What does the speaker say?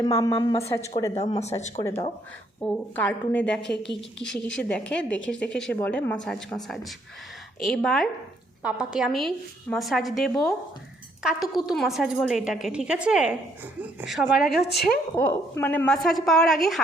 মাম্মাম মাসাজ করে দাও, মাসাজ করে দাও। ও কার্টুনে দেখে কি কিসে কিসে দেখে, দেখে দেখে সে বলে মাসাজ মাসাজ। এবার পাপাকে আমি মাসাজ দেব, কাতুকুতু মাসাজ বলে এটাকে, ঠিক আছে? সবার আগে হচ্ছে ও মানে মাসাজ পাওয়ার আগে।